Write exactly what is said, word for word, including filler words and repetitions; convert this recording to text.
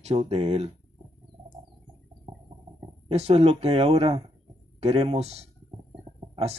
De él. Eso es lo que ahora queremos hacer.